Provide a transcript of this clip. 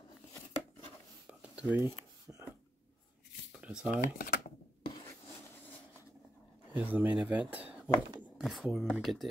About the three. Put aside. Here's the main event. Well, before we get there.